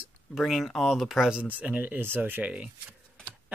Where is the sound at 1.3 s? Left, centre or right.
Centre.